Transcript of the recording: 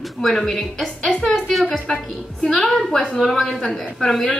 Bueno, miren, es este vestido que está aquí. Si no lo ven puesto, no lo van a entender. Pero miren.